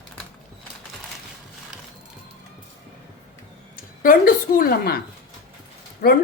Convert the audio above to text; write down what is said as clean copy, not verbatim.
2 స్పూన్లమ్మా, 2.